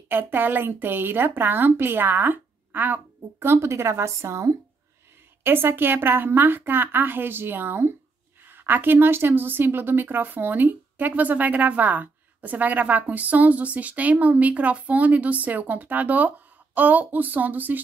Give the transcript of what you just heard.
É tela inteira para ampliar o campo de gravação. Esse aqui é para marcar a região. Aqui nós temos o símbolo do microfone. O que é que você vai gravar? Você vai gravar com os sons do sistema, o microfone do seu computador ou o som do sistema.